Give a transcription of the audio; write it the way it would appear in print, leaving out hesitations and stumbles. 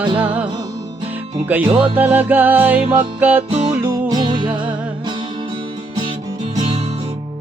Alam kung kayo talaga'y magkatuluyan.